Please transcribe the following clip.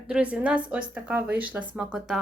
Друзі, в нас ось така вийшла смакота.